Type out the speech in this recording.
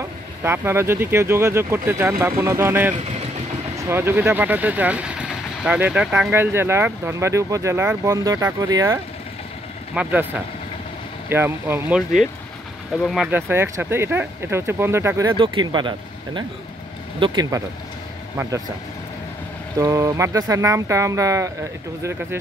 তো আপনারা যদি কেউ যোগাযোগ করতে চান বা কোনো ধরনের সহযোগিতা পাঠাতে চান, তাহলে এটা টাঙ্গাইল জেলার ধনবাড়ী উপজেলার বন্ধ টাকরিয়া মাদ্রাসা, মসজিদ এবং মাদ্রাসা একসাথে। এটা এটা হচ্ছে বন্ধ টাকরিয়া দক্ষিণ পাড়ার, তাই না? দক্ষিণ পাড়ার মাদ্রাসা। তো মাদ্রাসার নামটা আমরা একটু হুজুরের কাছে।